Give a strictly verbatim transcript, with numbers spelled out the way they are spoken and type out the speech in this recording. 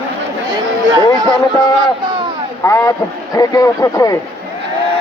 এই জনতা আজ জেগে উঠেছে।